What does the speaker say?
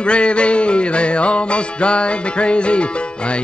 Gravy, they almost drive me crazy. I